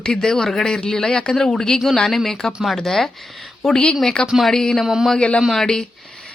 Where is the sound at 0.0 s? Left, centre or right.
Centre.